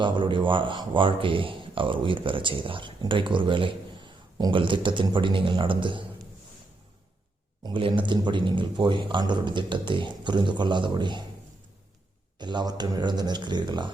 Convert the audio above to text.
அவளுடைய வாழ்க்கையை அவர் உயிர் பெறச் செய்தார். இன்றைக்கு ஒருவேளை உங்கள் திட்டத்தின்படி நீங்கள் நடந்து, உங்கள் எண்ணத்தின்படி நீங்கள் போய் ஆண்டவருடைய திட்டத்தை புரிந்து கொள்ளாதபடி எல்லாவற்றையும் இழந்து நிற்கிறீர்களா?